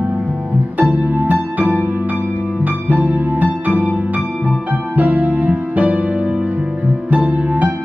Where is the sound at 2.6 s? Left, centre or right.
Right.